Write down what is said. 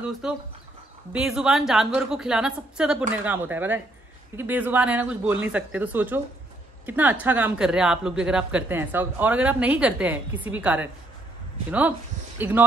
दोस्तों, बेजुबान जानवर को खिलाना सबसे ज़्यादा पुण्य का काम होता है, पता है, क्योंकि बेजुबान है ना, कुछ बोल नहीं सकते। तो सोचो कितना अच्छा काम कर रहे हैं आप लोग भी अगर आप करते हैं ऐसा। और अगर आप नहीं करते हैं किसी भी कारण, इग्नोर।